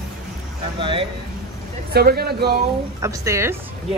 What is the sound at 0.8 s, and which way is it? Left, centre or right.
Speech, centre.